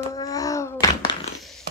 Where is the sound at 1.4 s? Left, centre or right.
Centre.